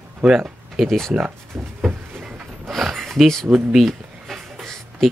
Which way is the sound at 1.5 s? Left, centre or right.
Right.